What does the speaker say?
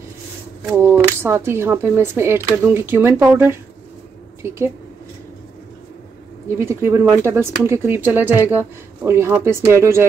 और साथ ही यहाँ पे मैं इसमें ऐड कर दूंगी क्यूमिन पाउडर, ठीक है, ये भी तकरीबन 1 टेबल स्पून के करीब चला जाएगा। और यहाँ पे इसमें ऐड हो जाएगा।